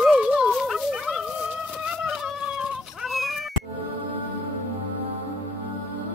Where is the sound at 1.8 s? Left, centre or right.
Centre.